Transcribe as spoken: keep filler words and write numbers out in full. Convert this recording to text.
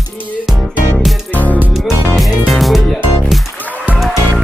En iyi üçüncü milletvekili ödülümüz Enes Elbayı'ya.